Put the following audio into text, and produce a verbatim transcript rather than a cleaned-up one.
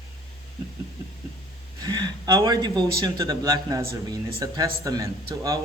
Our devotion to the Black Nazarene is a testament to our